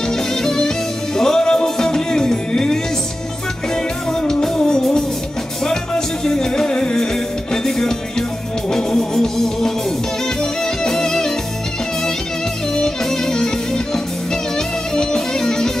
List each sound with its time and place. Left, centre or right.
0.4 s music: centre
4.2 s music: centre
10.8 s music: centre
12.7 s music: centre
15.0 s music: centre